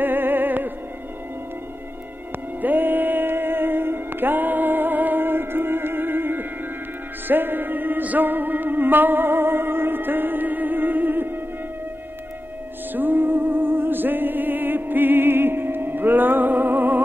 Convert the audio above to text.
Des quatre saisons mortes sous épi blanc.